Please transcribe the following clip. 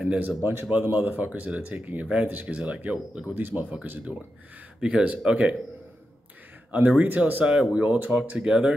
And there's a bunch of other motherfuckers that are taking advantage because they're like, yo, look what these motherfuckers are doing. Because, okay, on the retail side, we all talk together.